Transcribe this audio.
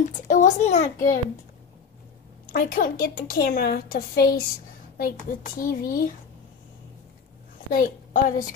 It wasn't that good. I couldn't get the camera to face like the TV, like, or the screen.